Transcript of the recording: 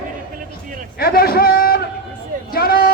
এদেশের যারা।